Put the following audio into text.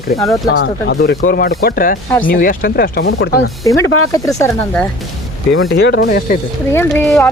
40 lakh total. ಅದು recover ಮಾಡಿ ಕೊಟ್ರೆ ನೀವು ಎಷ್ಟು ಅಂದ್ರೆ ಅಷ್ಟು ಅಮೌಂಟ್ ಕೊಡ್ತೀನಿ. ಪೇಮೆಂಟ್ ಭಾಳ ಆಕೈತ್ರಿ ಸರ್ ನಂದು. ಪೇಮೆಂಟ್ ಹೇಳ್ರಿ ನೋಡ, ಎಷ್ಟೈತೆ? ಏನು ರೀ?